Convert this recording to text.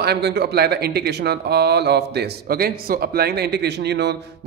I'm going to apply the integration on all of this. Okay, so applying the integration, you know